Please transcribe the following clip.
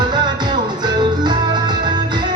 घेऊन चल.